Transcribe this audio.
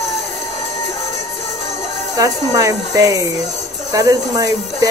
That's my bae. That is my bae.